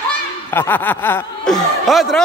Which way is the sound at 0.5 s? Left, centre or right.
Centre.